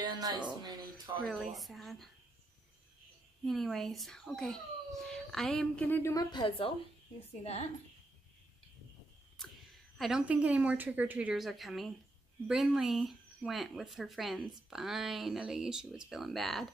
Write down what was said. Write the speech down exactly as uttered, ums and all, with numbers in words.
A nice So, mini really sad. Anyways, okay. I am gonna do my puzzle. You see that? I don't think any more trick-or-treaters are coming. Brinley went with her friends. Finally, she was feeling bad.